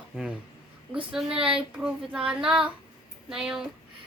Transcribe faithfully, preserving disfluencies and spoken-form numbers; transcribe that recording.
Hmm. Gusto nila i-prove na ano, na yung.